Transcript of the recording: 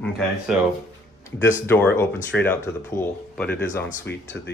Okay, so this door opens straight out to the pool, but it is en suite to the